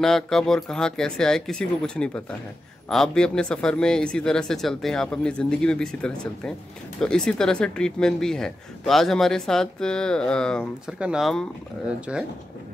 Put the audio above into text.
कब और कहाँ कैसे आए किसी को कुछ नहीं पता है। आप भी अपने सफ़र में इसी तरह से चलते हैं, आप अपनी ज़िंदगी में भी इसी तरह चलते हैं, तो इसी तरह से ट्रीटमेंट भी है। तो आज हमारे साथ सर का नाम जो है?